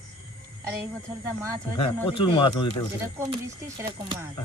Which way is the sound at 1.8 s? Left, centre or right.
Centre.